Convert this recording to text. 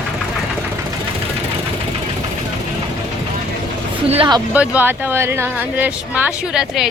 Full ಹಬ್ಬದ ವಾತಾವರಣ, ಅಂದರೆ ಮಹಾಶಿವರಾತ್ರಿ.